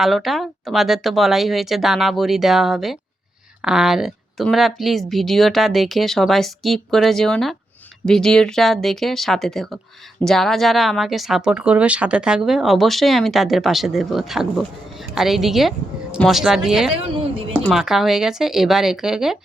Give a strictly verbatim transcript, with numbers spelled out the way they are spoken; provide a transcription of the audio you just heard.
কালোটা তোমাদের তো বলাই হয়েছে দানা বড়ি দেওয়া হবে। আর তোমরা প্লিজ ভিডিওটা দেখে সবাই স্কিপ করে যেও না, ভিডিওটা দেখে সাথে থেকো। যারা যারা আমাকে সাপোর্ট করবে, সাথে থাকবে, অবশ্যই আমি তাদের পাশে দেবো, থাকবো। আর এইদিকে মশলা দিয়ে মাখা হয়ে গেছে, এবার একে একে।